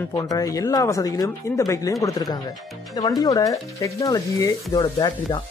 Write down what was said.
போன்ற எல்லா வசதிகளையும் இந்த பைக்லையும் கொடுத்துருக்காங்க. இந்த வண்டியோட டெக்னாலஜியே இதோட பேட்டரி தான்.